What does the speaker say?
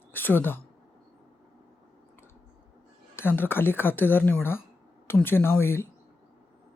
शोधा. त्यानंतर खाली खातेदार निवडा, तुमचे नाव येईल.